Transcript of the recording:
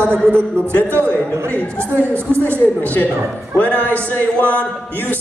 Tak to, no, Jde to, dobrý. Zkuste ještě jednou. Ještě jednou. When I say one, you